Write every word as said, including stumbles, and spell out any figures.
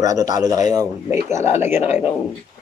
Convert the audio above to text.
Talo na kayo. May kalalagyan na kayo ng